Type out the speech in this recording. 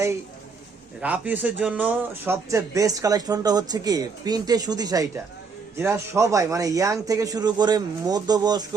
এই রাফ ইউজের জন্য সবচেয়ে বেস্ট কালেকশনটা হচ্ছে কি প্রিন্টের সুতি শাড়িটা, যেটা সবাই মানে ইয়াং থেকে শুরু করে মধ্যবয়স্ক।